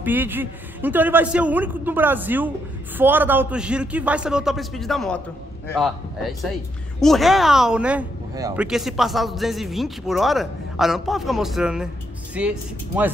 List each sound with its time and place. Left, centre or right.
0.0 s a man's voice: centre